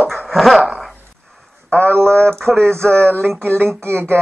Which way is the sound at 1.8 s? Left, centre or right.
Right.